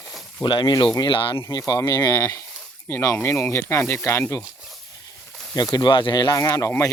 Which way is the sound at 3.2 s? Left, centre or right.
Left.